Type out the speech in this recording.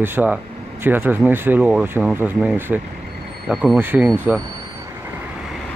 Sa, ce l'ha trasmesse loro, ce l'hanno trasmesse la conoscenza.